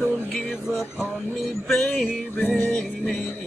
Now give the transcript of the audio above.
Don't give up on me, baby.